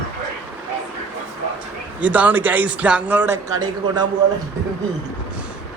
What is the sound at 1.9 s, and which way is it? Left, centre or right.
A man's voice, centre.